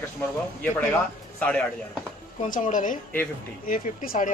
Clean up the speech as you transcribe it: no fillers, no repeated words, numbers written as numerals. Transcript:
Customer को ये पड़ेगा 8,500। कौन सा मॉडल है? A50। A50 साढ़े।